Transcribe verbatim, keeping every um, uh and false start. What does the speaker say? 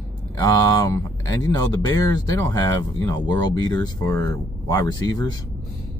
Um, and, you know, the Bears, they don't have, you know, world beaters for wide receivers.